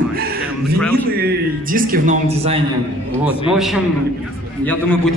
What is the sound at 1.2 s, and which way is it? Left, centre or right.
Speech, right.